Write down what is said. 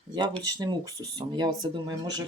Яблучним уксусом. Я оце думаю, може.